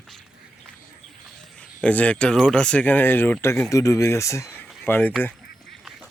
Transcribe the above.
এই যে একটা রোড আছে এখানে, এই রোডটা কিন্তু ডুবে গেছে পানিতে।